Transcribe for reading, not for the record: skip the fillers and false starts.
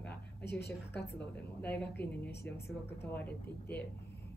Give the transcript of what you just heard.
が就職活動でも大学院の入試でもすごく問われていて。